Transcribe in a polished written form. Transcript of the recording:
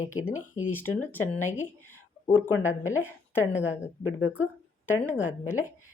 ಹಾಕಿದ್ದೀನಿ. ಇದಿಷ್ಟನ್ನು ಚೆನ್ನಾಗಿ ಹುರ್ಕೊಂಡಾದ್ಮೇಲೆ ತಣ್ಣಗಾಗಕ್ಕೆ ಬಿಡಬೇಕು. ತಣ್ಣಗಾದಮೇಲೆ.